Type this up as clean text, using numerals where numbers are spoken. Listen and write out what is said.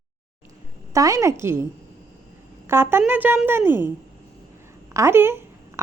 তাই নাকি? কাতান না জামদানি? আরে।